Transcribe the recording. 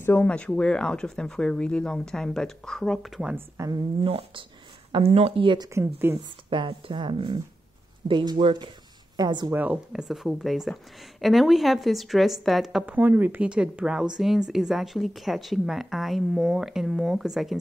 So much wear out of them for a really long time, but cropped ones, I'm not yet convinced that they work as well as a full blazer. And then we have this dress that upon repeated browsings is actually catching my eye more and more, because I can